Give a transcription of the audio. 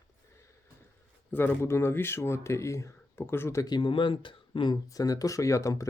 Зараз буду навішувати і покажу такий момент. Ну, це не то, що я там.